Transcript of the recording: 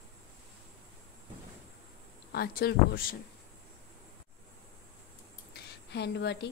Anchal portion, hand batik.